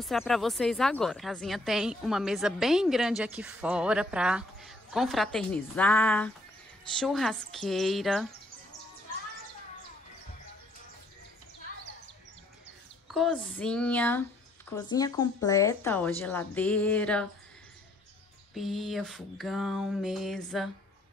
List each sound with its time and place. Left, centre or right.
0.0 s speech: centre
13.1 s speech: centre
18.5 s speech: centre